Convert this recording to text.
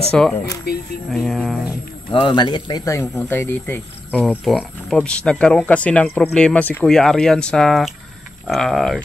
So, ayan. Oh, maliit pa ito yung pumunta tayo dito eh. Opo. Pobs, nagkaroon kasi ng problema si Kuya Arian sa